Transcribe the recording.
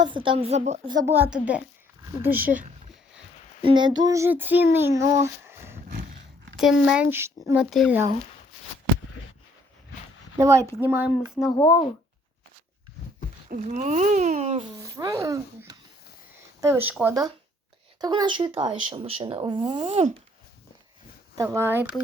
Просто там забрати де дуже не дуже цінний, но тим менш матеріал. Давай піднімаємось на гору. Перешкода. Так вона ж літаюча машина. Давай.